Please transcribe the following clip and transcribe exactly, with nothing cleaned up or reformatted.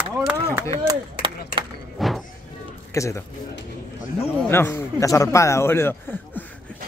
Ahora. ¿Qué es esto? No. No, está zarpada, boludo.